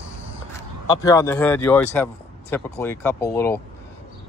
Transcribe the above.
Up here on the hood, you always have typically a couple little